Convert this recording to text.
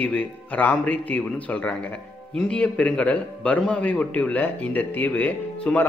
தீவு ராம்ரி தீவுன்னு சொல்கிறாங்க. இந்திய பெருங்கடல் பர்மாவை ஒட்டியுள்ள இந்த தீவு சுமார்